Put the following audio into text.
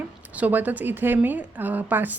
सोबतच इथे मी 5